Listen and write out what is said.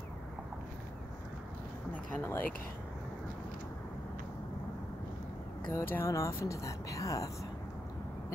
And they kind of like go down off into that path.